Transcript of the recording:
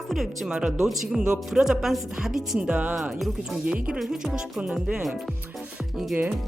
싸구려 입지 마라. 너 지금 너 브라자 빤스 다 비친다. 이렇게 좀 얘기를 해주고 싶었는데 이게.